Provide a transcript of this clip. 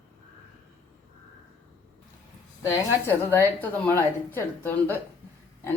തേങ്ങ ചെറുതായിട്ട് നമ്മൾ അരിച്ചെടുത്തുകൊണ്ട് ഞാൻ.